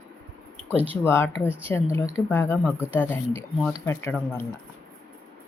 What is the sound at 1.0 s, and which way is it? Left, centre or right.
Speech, centre.